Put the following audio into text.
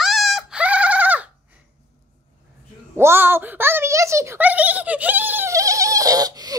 Whoa! Welcome, Yoshi!